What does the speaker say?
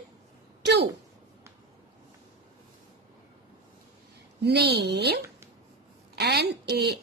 2. Name, N-A-M-E.